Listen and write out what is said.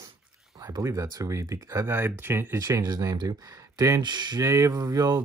I believe that's who he changed his name to. Dan Shaviel,